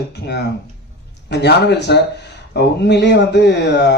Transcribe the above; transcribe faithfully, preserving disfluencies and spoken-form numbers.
அஹ், Gnanavel sir உண்மையிலேயே வந்து.